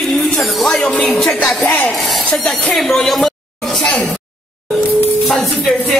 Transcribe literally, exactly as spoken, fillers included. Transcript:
You trying to lie on me? Check that bag. Check that camera on your motherfucking chain. Trying to sit there and say